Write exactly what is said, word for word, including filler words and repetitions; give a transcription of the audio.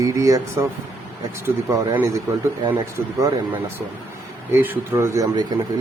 D x of x to the power n is equal to n x to the power n minus one. এই সূত্র যদি আমরা এখানে ফেলি।